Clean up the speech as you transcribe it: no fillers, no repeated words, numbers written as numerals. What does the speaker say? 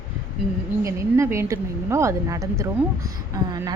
நீங்கள் என்ன வேண்டுனீங்களோ அது நடந்துடும்.